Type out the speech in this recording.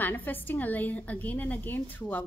Manifesting again and again throughout.